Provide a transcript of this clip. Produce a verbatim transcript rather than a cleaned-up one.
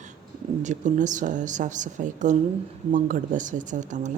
म्हणजे पूर्ण स साफसफाई करून मग घट बसवायचा होता मला.